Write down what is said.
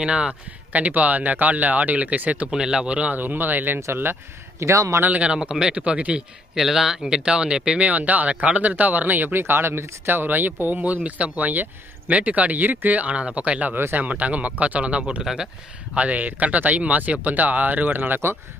ஏன்னா கண்டிப்பாக அந்த காலில் ஆடுகளுக்கு சேத்து புண்ணு எல்லாம் வரும். அது உண்மைதான் இல்லைன்னு சொல்ல. இதான் மணலுங்க நமக்கு மேட்டு பகுதி. இதில் தான் இங்கிட்ட தான் வந்து எப்பயுமே வந்தால் அதை கடந்துட்டு தான் வரணும். எப்படியும் காலை மிதிச்சு தான் வருவாங்க, போகும்போது மிதிச்சு தான் போவாங்க. மேட்டுக்காடு இருக்குது, ஆனால் அந்த பக்கம் எல்லாம் விவசாயம் பண்ணிட்டாங்க, மக்காச்சோளம் தான் போட்டிருக்காங்க. அது கரெக்டாக தை மாசி எப்போ வந்து அறுவடை நடக்கும்.